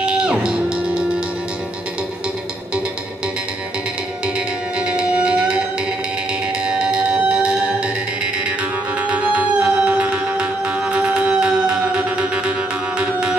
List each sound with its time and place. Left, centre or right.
0.0 s music: centre
4.7 s music: centre
6.6 s music: centre
9.0 s music: centre